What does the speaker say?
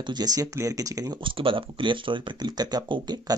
तो जैसे ही आप क्लियर कैचे करेंगे उसके बाद आपको क्लियर स्टोरेज पर क्लिक करके आपको ओके कर।